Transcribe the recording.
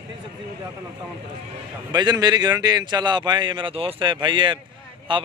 भाईजान मेरी गारंटी है इंशाल्लाह आप आएँ, ये मेरा दोस्त है, भाई है। आप।